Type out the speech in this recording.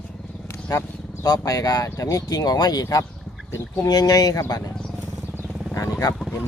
ครับต่อไปก็จะมีกิ่งออกมาอีกครับ เป็นพุ่มใหญ่ๆครับบัดนี้ นี่ครับเห็น